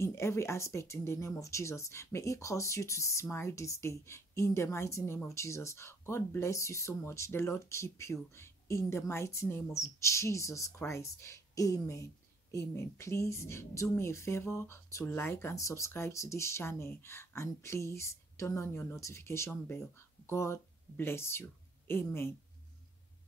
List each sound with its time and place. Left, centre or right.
0.0 s speech: left
15.5 s speech: left